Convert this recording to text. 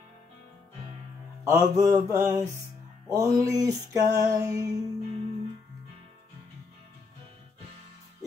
Above us only sky.